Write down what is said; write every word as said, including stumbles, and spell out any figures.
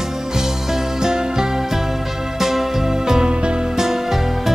(no speech)